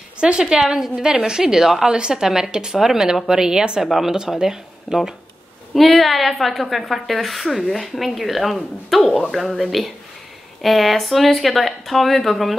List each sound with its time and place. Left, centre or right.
0.2 s a woman's voice: centre
5.8 s a woman's voice: centre